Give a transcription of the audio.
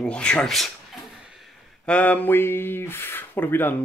Wardrobes. What have we done?